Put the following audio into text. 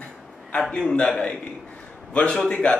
આટલી ઉમદા ગાયકી વર્ષોથી.